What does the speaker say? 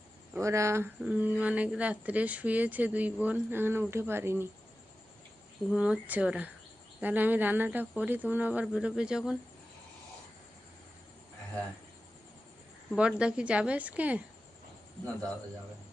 ওরা অনেক রাত্রে শুয়েছে দুই বোন, এখনো উঠে পারিনি, ঘুমোচ্ছে ওরা। তাহলে আমি রান্নাটা করি, তোমরা আবার বেরোবে যখন। হ্যাঁ। বড়দা কি যাবে আজকে? না, দাদা যাবে।